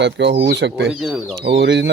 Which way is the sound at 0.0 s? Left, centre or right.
Right.